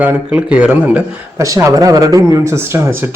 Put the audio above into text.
രോഗാണുക്കൾ കയറുന്നുണ്ട്. പക്ഷെ അവരവരുടെ ഇമ്മ്യൂൺ സിസ്റ്റം വെച്ചിട്ട്.